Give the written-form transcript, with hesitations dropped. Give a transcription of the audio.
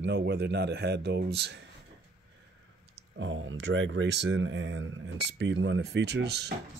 Know whether or not it had those drag racing and speed running features.